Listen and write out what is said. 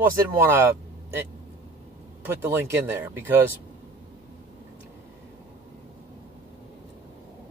Almost didn't want to put the link in there because